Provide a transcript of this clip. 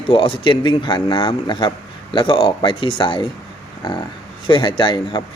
ตัวออกซิเจนวิ่งผ่านน้ำนะครับ แล้วก็ออกไปที่สาย ช่วยหายใจนะครับ